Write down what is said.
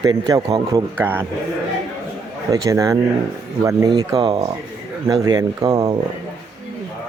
เป็นเจ้าของโครงการ เพราะฉะนั้นวันนี้ก็นักเรียนก็